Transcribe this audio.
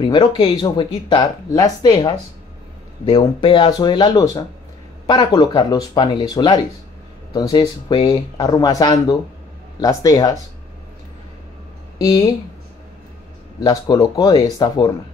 Primero que hizo fue quitar las tejas de un pedazo de la losa para colocar los paneles solares. Entonces fue arrumazando las tejas y las colocó de esta forma.